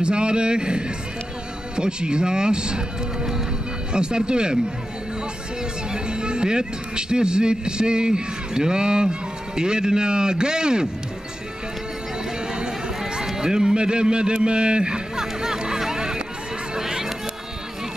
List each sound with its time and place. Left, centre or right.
0.0 s speech: right
5.9 s a man's voice: right
12.4 s run: right
13.0 s a sound: centre
16.7 s music: centre